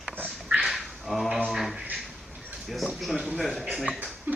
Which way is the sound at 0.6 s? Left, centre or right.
Centre.